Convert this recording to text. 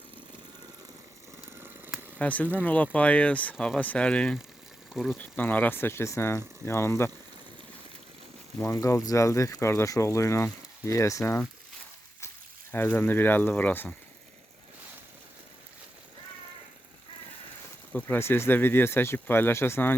Fəsildən ola payız, hava sərin, quru tutdan araq çəkəsən, yanında manqal düzəldib qardaş oğlu ilə yeyəsən, hərdən də bir əlli vurasan. Bu prosesdə video çəkib paylaşasan.